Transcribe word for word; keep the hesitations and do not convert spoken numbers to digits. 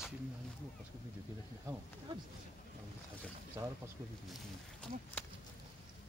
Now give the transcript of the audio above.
Parce que vidéo كي. Parce que.